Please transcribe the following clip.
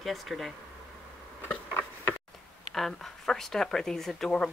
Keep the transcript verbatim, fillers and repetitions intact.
Yesterday. Um, first up are these adorable